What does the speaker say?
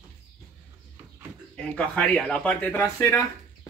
Encajaría la parte trasera.